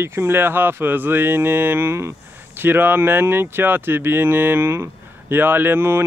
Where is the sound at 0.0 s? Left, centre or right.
Right.